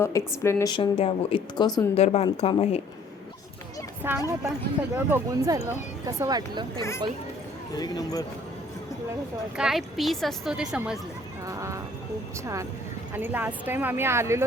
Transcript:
Explanation द्यावं, इतकं सुंदर बांधकाम आहे. सांग आता, सगळं बघून झालं, कसं वाटलं टेम्पल? एक नंबर. तुला कसं वाटलं? काय पीस असतो ते समजलं. हां, खूप छान. आणि लास्ट टाइम आम्ही आलेलो.